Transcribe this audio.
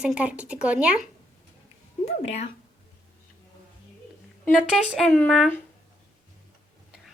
Piosenkarki tygodnia? Dobra. No cześć, Emma.